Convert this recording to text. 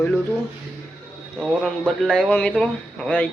ખોલ્યું હતું તો હોરન બદલાવ્યો મિત્રો. હવે.